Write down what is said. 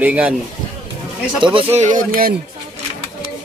Lingan. Ito, boss, oh, yan, yan.